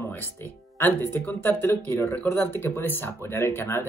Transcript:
Este. Antes de contártelo, quiero recordarte que puedes apoyar el canal.